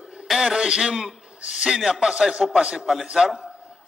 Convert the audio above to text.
Un régime, s'il n'y a pas ça, il faut passer par les armes.